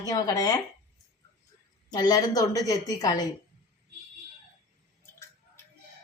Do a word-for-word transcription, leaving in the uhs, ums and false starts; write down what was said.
നോക്കണേ, എല്ലാവരും തൊണ്ട് ചെത്തി കളയും.